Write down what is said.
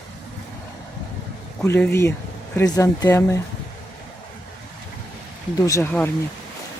Кульові хризантеми. Дуже гарні.